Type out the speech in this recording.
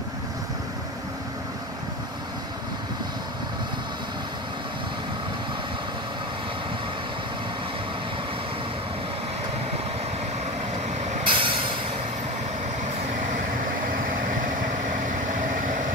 (no speech)